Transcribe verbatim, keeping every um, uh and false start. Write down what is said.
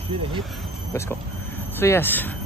Let's go. So yes.